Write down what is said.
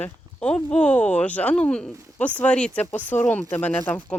О Боже, а ну посваріться, посоромте мене там в коментарях.